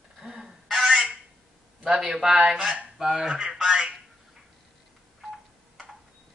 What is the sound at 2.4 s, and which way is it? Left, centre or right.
Speech, right.